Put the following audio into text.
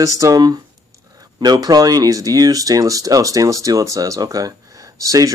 System, no prying, easy to use, stainless steel it says, okay. Saves